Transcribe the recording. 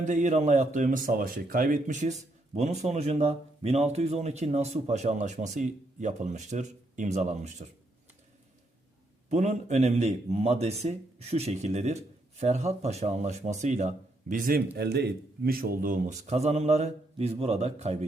İran'la yaptığımız savaşı kaybetmişiz. Bunun sonucunda 1612 Nasuh Paşa Anlaşması yapılmıştır, imzalanmıştır. Bunun önemli maddesi şu şekildedir. Ferhat Paşa Anlaşması'yla bizim elde etmiş olduğumuz kazanımları biz burada kaybediyoruz.